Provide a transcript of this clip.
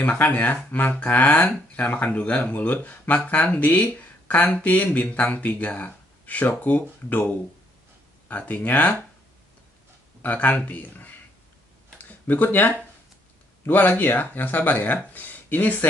Makan ya, makan, kita makan juga mulut, makan di kantin bintang 3, shokudo. Artinya kantin. Berikutnya, dua lagi ya, yang sabar ya. Ini C.